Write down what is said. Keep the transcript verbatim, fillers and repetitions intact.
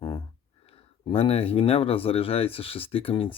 О. У мене Гвіневра заряджається з шести камінців.